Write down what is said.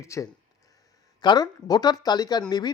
ফিরছেন। কারণ ভোটার তালিকার নিবিড়।